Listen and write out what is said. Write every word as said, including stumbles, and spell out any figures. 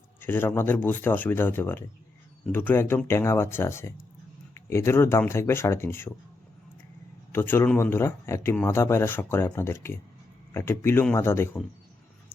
সেজন্য আপনাদের বুঝতে অসুবিধা হতে পারে। দুটো একদম ট্যাঙা বাচ্চা আছে, এদেরও দাম থাকবে সাড়ে তিনশো। তো চলুন বন্ধুরা, একটি মাদা পায়রা শখ করে আপনাদেরকে। একটি পিলুং মাদা দেখুন।